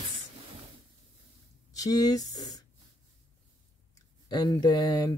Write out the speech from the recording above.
Cheese, and then